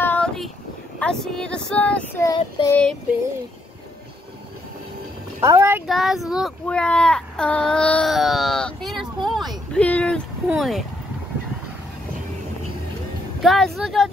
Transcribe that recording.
Cloudy. I see the sunset, baby. All right, guys, look, we're at Peters Point. Peters Point. Guys, look at